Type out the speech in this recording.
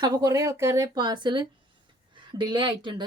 അപ്പോൾ കുറേ ആൾക്കാരെ പാർസൽ ഡിലേ ആയിട്ടുണ്ട്.